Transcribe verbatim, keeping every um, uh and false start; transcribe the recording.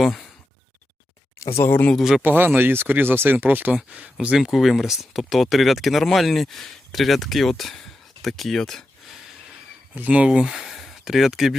Загорнув дуже погано і, скоріш за все, він просто взимку вимерз. Тобто от три рядки нормальні, три рядки от такі от. Знову три рядки.